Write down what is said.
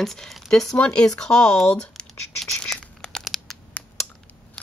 This one is called